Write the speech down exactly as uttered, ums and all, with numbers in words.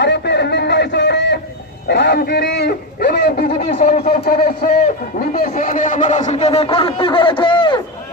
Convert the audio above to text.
ভারতের মুম্বাই শহরে রামগিরি এবং বিজেপি সংসদ সদস্য নীতেশ রানে আমার রাসুলকে নিয়ে কটূক্তি করেছে।